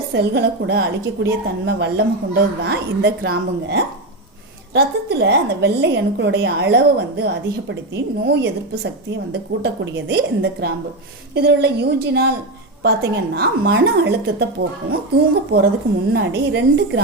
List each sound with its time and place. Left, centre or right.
0.1 s a woman's voice: right